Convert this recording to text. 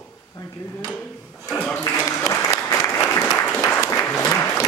Thank you, David. Thank you, Member.